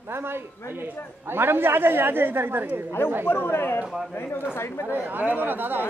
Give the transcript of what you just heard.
Madam जी आ जाइए, आ जाइए, इधर इधर। अरे ऊपर हो रहा है यार। नहीं, उधर साइड में। आने दो ना दादा।